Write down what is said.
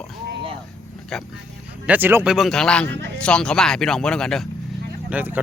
แล้ว ครับ เดี๋ยวสิลงไปเบิ่งข้างล่าง ส่องเข้ามาให้พี่น้องเบิ่งนำกันเด้อ เดี๋ยว